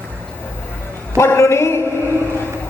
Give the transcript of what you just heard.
Pagnuni.